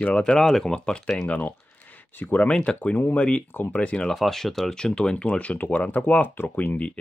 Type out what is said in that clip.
Laterale come appartengano sicuramente a quei numeri compresi nella fascia tra il 121 e il 144, quindi